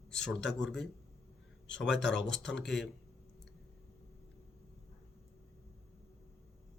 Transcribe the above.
শ্রদ্ধা করবে, সবাই তার অবস্থানকে।